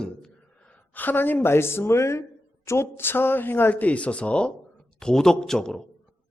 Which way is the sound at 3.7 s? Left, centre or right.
Centre.